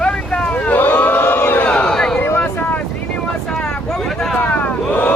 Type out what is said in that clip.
Govinda, Srinivasa Srinivasa Govinda.